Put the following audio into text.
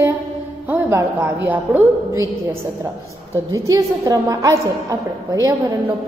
હવે બાળકો, આવ્યું આપણું દ્વિતીય સત્ર. તો દ્વિતીય સત્રમાં આજે આપણે પર્યાવરણનો